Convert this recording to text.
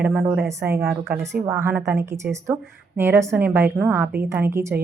Nidamanuru SI గారు కలిసి వాహన తనిఖీ చేస్తూ నేరస్తుని బైక్ను ఆపి తనిఖీ.